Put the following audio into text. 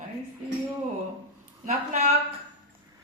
I see you. Knock knock.